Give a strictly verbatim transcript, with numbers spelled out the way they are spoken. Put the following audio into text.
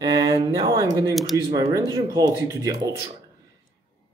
And now I'm gonna increase my rendering quality to the ultra.